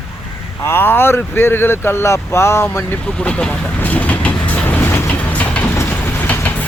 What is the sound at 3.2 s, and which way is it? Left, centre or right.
Speech, left.